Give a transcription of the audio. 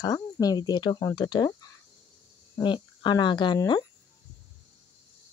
මේ විදියට හොඳට මේ අනා ගන්න.